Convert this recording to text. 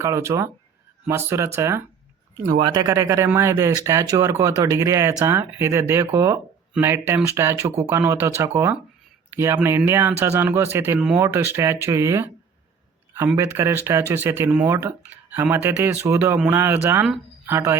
काळो मस्त रच। वाते करे करे मा इदे स्टैचू वरको तो डिग्री आयाचा। इदे देखो, night time statue कुकान होतो छको। ये आपणे इंडिया अंचा जानको सेतिन मोट स्टैचू, ये अंबेडकर स्टैचू सेतिन मोट। हमा तेती सूदो मुना जान आटो।